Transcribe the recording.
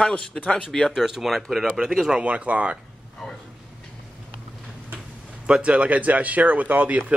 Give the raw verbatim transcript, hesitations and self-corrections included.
Time was, the time should be up there as to when I put it up, but I think it was around one o'clock. Oh, is it? But uh, like I said, I share it with all the affiliates.